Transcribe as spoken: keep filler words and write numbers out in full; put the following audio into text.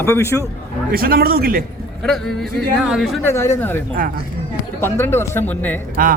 അപ്പൊ വിഷു വിഷു നമ്മൾ നോക്കില്ലേ? എടാ, വി- വി- ഞാൻ ആ വിഷുവിന്റെ കാര്യം എന്താ അറിയുമോ? പന്ത്രണ്ട് വർഷം മുന്നേ. ആ.